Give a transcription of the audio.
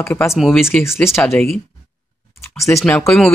आपके पास मूवीज़ की लिस्ट आ जाएगी। उस लिस्ट में आप कोई मूवी।